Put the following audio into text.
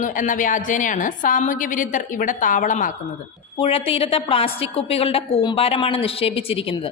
എന്ന വ്യാജേനയാണ് സാമൂഹ്യ വിരുദ്ധർ ഇവിടെ താവളമാക്കുന്നത്. പുഴത്തീരത്ത് പ്ലാസ്റ്റിക് കുപ്പികളുടെ കൂമ്പാരമാണ് നിക്ഷേപിച്ചിരിക്കുന്നത്.